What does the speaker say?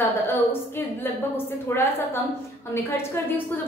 उसके लगभग उससे थोड़ा सा कम हमने खर्च कर दी। उसको जब